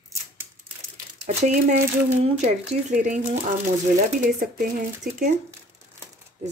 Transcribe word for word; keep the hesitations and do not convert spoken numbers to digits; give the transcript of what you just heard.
अच्छा, ये मैं जो हूँ चेडर चीज़ ले रही हूँ, आप मोज़रेला भी ले सकते हैं, ठीक है।